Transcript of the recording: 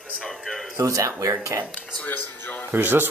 That's how it goes. Who's that weird cat? So we have some John. Who's this?